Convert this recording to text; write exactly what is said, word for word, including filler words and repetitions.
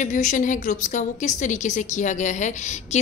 Distribution है groups का वो किस तरीके से किया गया है।